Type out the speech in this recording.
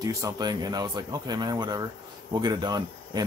Do something, and I was like, okay, man, whatever, we'll get it done. And